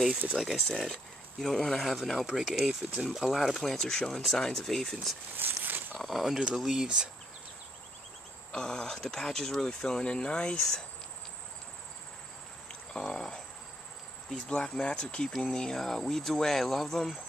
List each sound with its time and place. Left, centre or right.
0.7 s speech: centre
5.4 s a sound: right
5.9 s speech: centre
6.4 s speech: centre
8.5 s speech: centre
12.9 s speech: centre